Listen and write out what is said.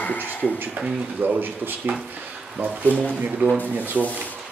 To čistě účetní záležitosti. Má k tomu někdo něco?